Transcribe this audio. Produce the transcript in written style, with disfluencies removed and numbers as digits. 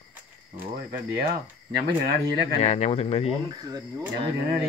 โอ้ยแป๊บเดียว ยังไม่ถึงนาทีแล้วกัน งานยังไม่ถึงนาที มันเขินอยู่ ยังไม่ถึงนาที